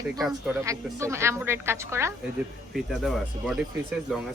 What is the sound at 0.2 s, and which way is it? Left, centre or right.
A woman's voice, centre.